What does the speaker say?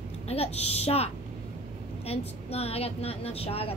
I got shot. And no, I got not shot. I got.